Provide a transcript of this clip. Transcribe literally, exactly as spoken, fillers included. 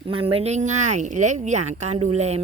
มันไม่ได้ง่าย และอย่างการดูแล